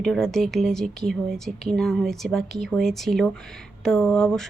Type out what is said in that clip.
ভিডিওটা দেখলে যে কি হয়েছে কি না হয়েছে বা কি হয়েছিল। তো অবশ্যই।